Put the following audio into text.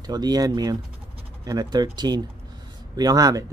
Till the end, man. And a 13. We don't have it.